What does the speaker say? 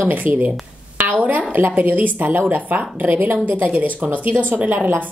Mejide. Ahora, la periodista Laura Fa revela un detalle desconocido sobre la relación.